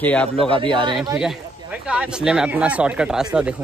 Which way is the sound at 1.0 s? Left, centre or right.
Centre.